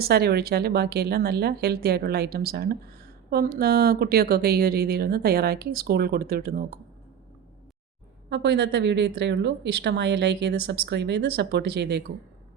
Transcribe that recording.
പഞ്ചസാര ഒഴിച്ചാൽ ബാക്കിയെല്ലാം നല്ല ഹെൽത്തി ആയിട്ടുള്ള ഐറ്റംസാണ്. അപ്പം കുട്ടികൾക്കൊക്കെ ഈ ഒരു രീതിയിലൊന്ന് തയ്യാറാക്കി സ്കൂളിൽ കൊടുത്തു വിട്ട് നോക്കും. അപ്പോൾ ഇന്നത്തെ വീഡിയോ ഇത്രയേ ഉള്ളൂ. ഇഷ്ടമായ ലൈക്ക് ചെയ്ത് സബ്സ്ക്രൈബ് ചെയ്ത് സപ്പോർട്ട് ചെയ്തേക്കൂ.